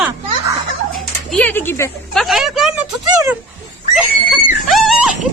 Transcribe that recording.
Diğeri gibi. Bak ayaklarımla tutuyorum.